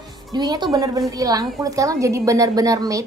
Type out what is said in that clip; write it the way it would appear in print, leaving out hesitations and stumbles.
Dewy-nya tuh bener-bener hilang, kulit kalian jadi bener-bener matte.